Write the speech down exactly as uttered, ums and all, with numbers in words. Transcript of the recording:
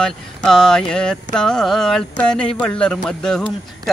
ആയത്താൽ തனை വള്ളർ മദഹും.